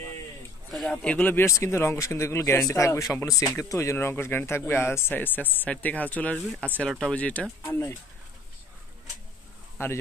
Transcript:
এগুলো বিয়ার্স কিন্তু রংকশ কিন্তু এগুলো গ্যারান্টি থাকবে, সম্পূর্ণ সিল্কের তো, ওই জন্য রংকশ গ্যারান্টি থাকবে। আর সাইড থেকে হাত চলে আসবে। আর সেলারটা হবে যেটা, আর।